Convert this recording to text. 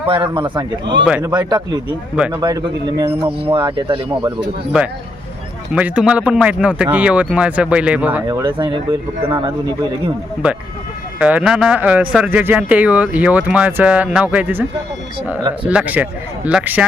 पायराच मला सांगितलं. त्याने बाईट टाकली होती. मी बाईट बघितली, मी मग आड्यात आले मोबाईल बघत होतो. बर, म्हणजे तुम्हाला पण माहित नव्हतं की यवतमाळचा बैल आहे बाबा? नाही, एवढं सांगितलं, बैल फक्त नाना दोन्ही बैल घेऊन ये. बर, नाना, सर्जाची आणि ते यवतमाळचं नाव काय तिचं? लक्ष. लक्ष.